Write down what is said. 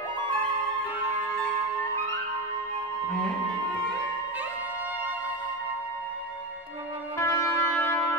(no speech)